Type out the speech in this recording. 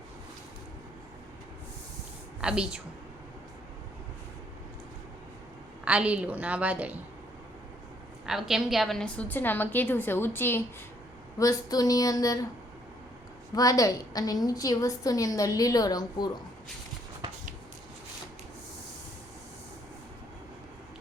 આ બીજું, આ લીલું ને આ વાદળી. આ કેમ કે આપણને સૂચનામાં કીધું છે, ઊંચી વસ્તુની અંદર વાદળી અને નીચી વસ્તુની અંદર લીલો રંગ પૂરો.